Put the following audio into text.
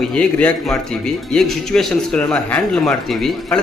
ಹೇಗೆ ರಿಯಾಕ್ಟ್ ಮಾಡ್ತೀವಿ, ಹೇಗೆ ಸಿಚುವೇಶನ್ಸ್ಗಳನ್ನ ಹ್ಯಾಂಡಲ್ ಮಾಡ್ತೀವಿ. ಕಳೆದ.